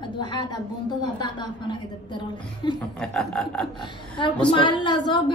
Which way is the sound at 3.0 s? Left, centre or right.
Centre.